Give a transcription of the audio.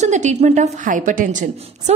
In the treatment of hypertension. So